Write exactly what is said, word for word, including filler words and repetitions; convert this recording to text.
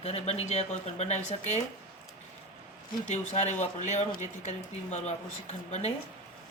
ઘરે બની જાય, કોઈ પણ બનાવી શકે. દૂધ એવું સારું એવું આપણે લેવાનું, જેથી કરીને ક્રીમવાળું આપણું શ્રીખંડ બને.